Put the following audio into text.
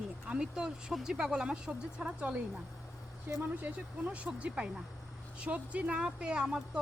আমি তো সবজি পাগল, আমার সবজি ছাড়া চলেই না। সে মানুষ এসে কোনো সবজি পায় না। সবজি না পেয়ে আমার তো।